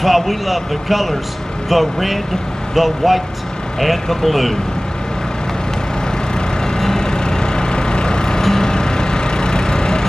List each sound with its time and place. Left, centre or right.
0.0 s speech: centre
6.8 s vehicle: centre